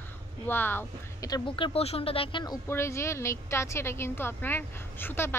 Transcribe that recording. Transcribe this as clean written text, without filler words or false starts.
Wow, এটার বুকের পোর্শনটা দেখেন, উপরে যে নেকটা আছে এটা কিন্তু আপনার সুতায়।